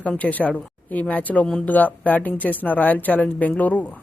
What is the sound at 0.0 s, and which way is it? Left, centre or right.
A woman's voice, left.